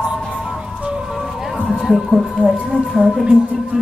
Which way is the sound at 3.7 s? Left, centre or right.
Right.